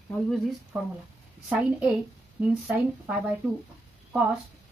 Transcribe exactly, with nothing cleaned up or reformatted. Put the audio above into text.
Now use this formula. Sin A means sin pi by two cos.